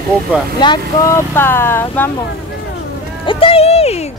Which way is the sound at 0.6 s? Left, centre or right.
Centre.